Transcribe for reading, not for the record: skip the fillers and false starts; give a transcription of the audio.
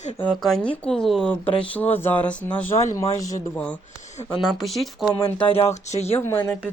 Канікул пройшло зараз, на жаль, майже 2. Напишіть в коментарях, чи є в мене.